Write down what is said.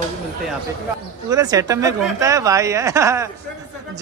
भी मिलते हैं यहाँ पे। पूरे सेटअप में घूमता है भाई है।